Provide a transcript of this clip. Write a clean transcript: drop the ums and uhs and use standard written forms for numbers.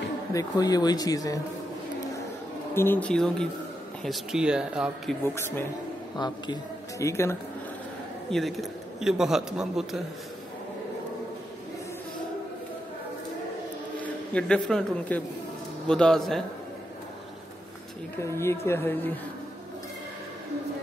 देखो ये वही चीज़ें हैं, इन्हीं चीज़ों की हिस्ट्री है आपकी बुक्स में आपकी, ठीक है ना। ये देखिए ये महात्मा बुद्ध है, ये डिफरेंट उनके बुद्धाज हैं, ठीक है। ये क्या है जी?